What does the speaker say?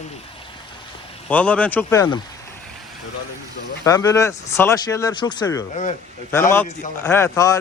Vallahi ben çok beğendim. Ben böyle salaş yerleri çok seviyorum. Evet. Benim alt he tarih.